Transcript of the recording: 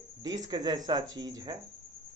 Disc जैसा चीज है।